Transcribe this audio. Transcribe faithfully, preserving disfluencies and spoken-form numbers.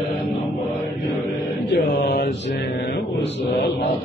Nambar Yore Jasen Usala.